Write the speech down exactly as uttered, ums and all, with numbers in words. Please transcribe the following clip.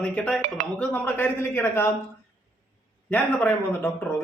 നിൽക്കട്ടെ, ഇപ്പൊ നമുക്ക് നമ്മുടെ കാര്യത്തിലേക്ക് കിടക്കാം. ഞാൻ ഇന്ന് പറയാൻ പോകുന്നത് ഡോക്ടർ.